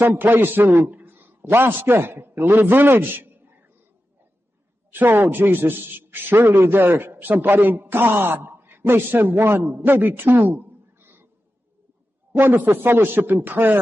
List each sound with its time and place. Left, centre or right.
0.0 s a man's voice: right
4.9 s a man's voice: right
12.3 s a man's voice: right